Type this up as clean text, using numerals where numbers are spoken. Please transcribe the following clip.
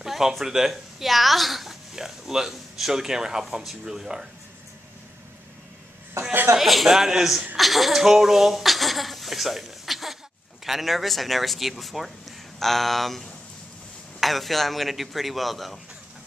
Are you pumped for today? Yeah. Yeah. Show the camera how pumped you really are. Really? That is total excitement. I'm kind of nervous. I've never skied before. I have a feeling I'm going to do pretty well, though.